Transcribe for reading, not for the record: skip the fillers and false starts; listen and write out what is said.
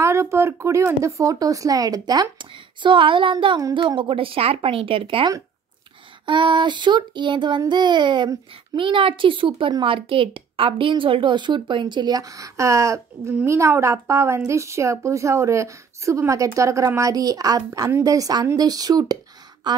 4 பேர் கூடயும் வந்து ஃபோட்டோஸ்லாம் எடுத்தேன். ஸோ அதெல்லாம் வந்து அவங்க வந்து உங்கள் கூட ஷேர் பண்ணிகிட்டு இருக்கேன். ஷூட் இது வந்து மீனாட்சி சூப்பர் மார்க்கெட் அப்படின்னு சொல்லிட்டு ஒரு ஷூட் போயிருந்துச்சு இல்லையா. மீனாவோட அப்பா வந்து புதுசாக ஒரு சூப்பர் மார்க்கெட் திறக்கிற மாதிரி அந்த ஷூட்.